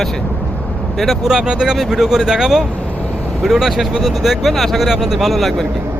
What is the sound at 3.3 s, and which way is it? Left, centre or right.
Speech, centre.